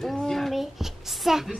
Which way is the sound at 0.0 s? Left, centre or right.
Centre.